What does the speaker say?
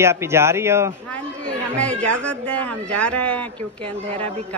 आप जा रही हो? हाँ जी, हमें इजाजत दें, हम जा रहे हैं क्योंकि अंधेरा भी।